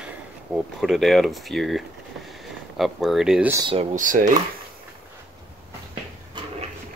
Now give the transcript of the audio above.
or put it out of view up where it is, so we'll see.